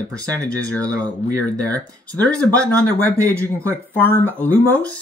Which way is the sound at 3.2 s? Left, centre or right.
Centre.